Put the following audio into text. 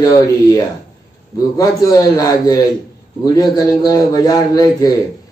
जड़िया भूखा तो लागे बूढ़े करेंगे बाजार लेके।